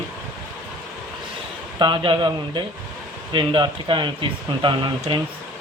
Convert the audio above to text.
తాజాగా ఉండే 2 అరటికాయలు తీసుకుంటాను ఫ్రెండ్స్.